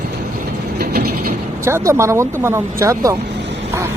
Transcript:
చేద్దాం, మన వంతు మనం చేద్దాం.